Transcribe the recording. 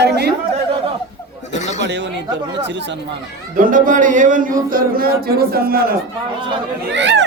Dondapadu A1 తరఫున చిరు సన్మానం. Dondapadu A1 youth తరఫున చిరు సన్మానం.